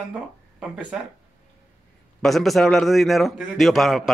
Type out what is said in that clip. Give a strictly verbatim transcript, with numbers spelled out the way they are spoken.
Para empezar. ¿Vas a empezar a hablar de dinero? Digo, para, para